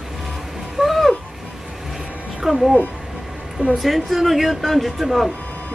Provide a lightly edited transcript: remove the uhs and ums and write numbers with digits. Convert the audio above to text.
しかもこの千通の牛タン、実は。